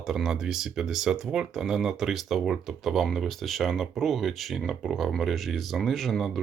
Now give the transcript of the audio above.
На 250 вольт, а не на 300 вольт, тобто вам не вистачає напруги, чи напруга в мережі занижена.